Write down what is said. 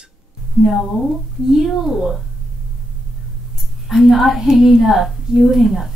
No, you. I'm not hanging up. You hang up.